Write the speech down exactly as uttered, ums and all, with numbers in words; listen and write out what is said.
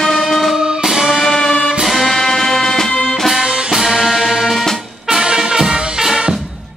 (no speech)